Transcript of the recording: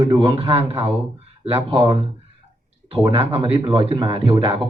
ดูข้างๆเขา แล้วพอ โถน้ำอมฤตมันลอยขึ้นมาเทวดาก็